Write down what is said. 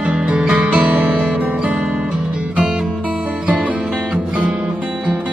(no speech)